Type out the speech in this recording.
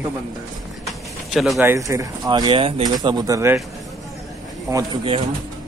तो बनता है। चलो गाइस फिर आ गया है, देखो सब उतर रहे, पहुंच चुके हैं हम।